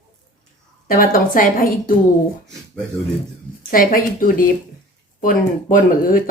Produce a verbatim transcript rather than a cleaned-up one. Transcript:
แต่ว่าต้องใส่ผักอีตู Vad är det? ใส่ผักอีตูดิบปนปนมือ.